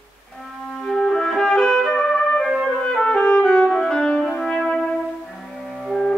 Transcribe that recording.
(no speech)